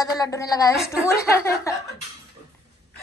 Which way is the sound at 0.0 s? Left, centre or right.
Centre.